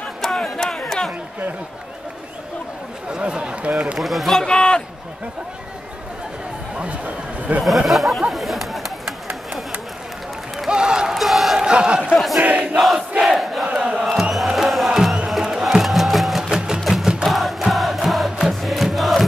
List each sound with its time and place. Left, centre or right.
0.2 s a sound: centre
3.1 s speech: centre
4.0 s a man's voice: centre
7.6 s speech: centre
8.3 s chatter: centre
10.7 s a sound: centre
11.1 s a sound: centre
11.6 s speech: centre
12.4 s crowd: right
12.7 s crowd: centre
13.7 s crowd: centre
14.3 s music: centre
16.4 s music: centre